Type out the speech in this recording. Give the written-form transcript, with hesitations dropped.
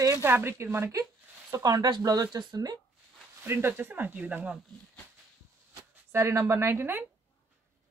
Same fabric ఇది మనకి. So contrast blouse వచ్చేస్తుంది. ప్రింట్ వచ్చేసి మనకి ఈ విధంగా ఉంటుంది. Saree number 99.